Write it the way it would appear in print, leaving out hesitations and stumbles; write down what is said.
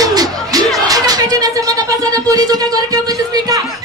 Eu perdi na semana passada, por isso que agora que eu vou te explicar.